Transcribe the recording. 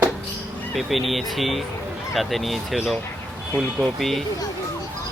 পেঁপে নিয়েছি, সাথে নিয়েছি হলো ফুলকপি।